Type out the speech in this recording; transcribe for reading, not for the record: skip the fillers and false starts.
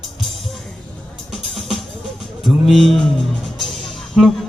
তুমি।